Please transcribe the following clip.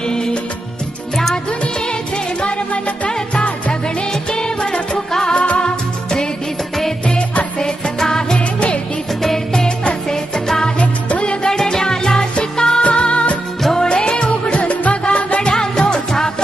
या दुनियेचे मर्म न कळता जगणे केवळ फुका. जे दिसते ते असेच काहे, हे दिसते ते तसेच काहे, उलगडण्याला शिका. डोळे उघडून बघा गड्यांनो, झाप.